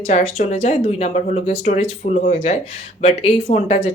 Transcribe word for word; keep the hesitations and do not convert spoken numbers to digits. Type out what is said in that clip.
Charge চলে যায়, দুই নাম্বার হলো গিয়ে স্টোরেজ ফুল হয়ে যায়। বাট এই ফোনটা যেটা